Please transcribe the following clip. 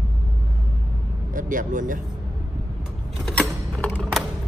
Rất đẹp luôn nhé.